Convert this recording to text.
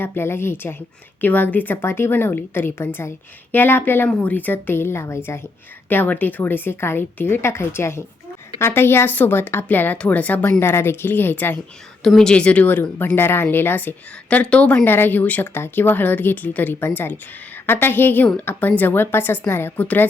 आपल्याला घ्यायची आहे किंवा अगदी चपाती बनवली तरी पण चालेल. याला आपल्याला मोहरीचं तेल लावायचं आहे. त्यावरती थोडेसे काळे तीळ टाकायचे आहे. आता यासोबत आपल्याला थोडासा भंडारा देखील घ्यायचा आहे. तुम्ही जेजुरीवरून भंडारा आणलेला असेल तर तो भंडारा घेऊ शकता किंवा हळद घेतली तरी पण चालेल. आता हे घेऊन आपण जवळपास असणाऱ्या कुत्र्या